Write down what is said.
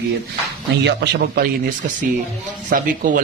Nahiya pa siya magpalinis kasi sabi ko.